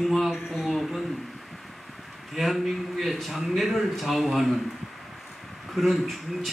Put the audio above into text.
중화공업은 대한민국의 장래를 좌우하는 그런 중체.